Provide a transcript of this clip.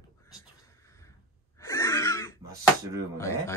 マッシュルームね。